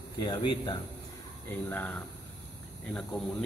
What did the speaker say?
Que habita en la comunidad.